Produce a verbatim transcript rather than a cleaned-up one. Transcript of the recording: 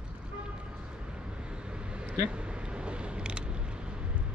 Gel.